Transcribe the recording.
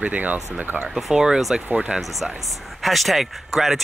Everything else in the car. Before it was like 4 times the size. Hashtag gratitude.